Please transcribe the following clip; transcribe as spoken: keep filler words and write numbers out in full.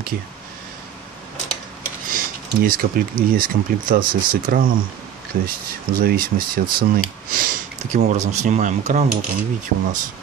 Есть, есть комплектация с экраном, то есть в зависимости от цены. Таким образом снимаем экран. Вот он, видите, у нас.